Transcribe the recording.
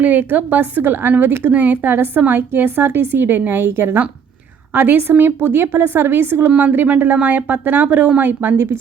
ബസ്സുകൾ അനുവദിക്കുന്നതിന് തടസ്സമായി KSRTCയുടെ ന്യായീകരണം. അതേസമയം പുതിയ പല സർവീസുകളും മന്ത്രിമണ്ഡലമായ പത്തനാപുരവുമായി ബന്ധിപ്പിച്ച്.